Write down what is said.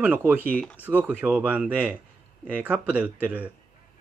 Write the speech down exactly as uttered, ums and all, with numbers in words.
のコーヒーすごく評判で、えー、カップで売ってる。